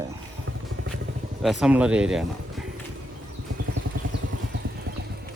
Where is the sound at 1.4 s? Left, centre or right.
Centre.